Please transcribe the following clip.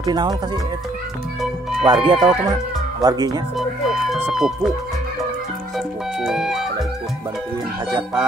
Naon kasih wargi atau kumaha? Warginya sepupu. Sepupu pada ikut bantuin hajatan.